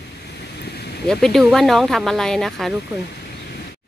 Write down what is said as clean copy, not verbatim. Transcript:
เดี๋ยวไปดูว่าน้องทำอะไรนะคะทุกคน